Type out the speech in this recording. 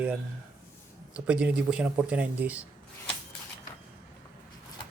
Yan. Ito po dinidibos niya ng 49 days.